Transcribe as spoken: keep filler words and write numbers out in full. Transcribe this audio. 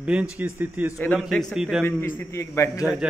Bench की स्थिति, school की स्थिति एकदम देख सकते हैं बेंच की स्थिति एक बैठने लायक। जर्जर।